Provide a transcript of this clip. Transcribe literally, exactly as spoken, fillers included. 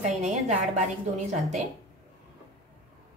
काही नाही आहे, जाड बारीक दोन्ही चालते.